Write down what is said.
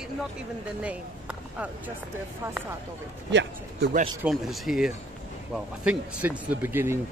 Not even the name, just the facade of it. Yeah, the restaurant is here, well, I think since the beginning.